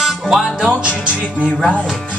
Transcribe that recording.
Why don't you treat me right?